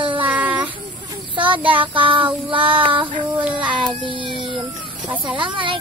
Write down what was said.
Shadaqallahul azim. Wassalamualaikum.